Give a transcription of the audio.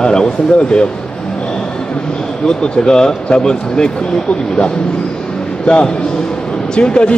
라고 생각을 돼요. 이것도 제가 잡은 상당히 큰 물고기입니다. 자, 지금까지.